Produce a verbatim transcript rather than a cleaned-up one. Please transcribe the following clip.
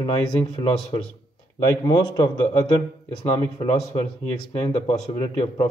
Modernizing philosophers. Like most of the other Islamic philosophers, he explained the possibility of